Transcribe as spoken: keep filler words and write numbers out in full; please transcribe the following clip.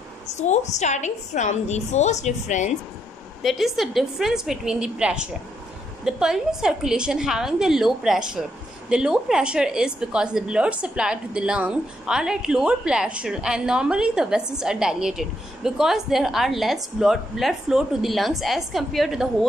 So starting from the first difference, that is the difference between the pressure. The pulmonary circulation having the low pressure. The low pressure is because the blood supply to the lung are at lower pressure and normally the vessels are dilated because there are less blood, blood flow to the lungs as compared to the whole.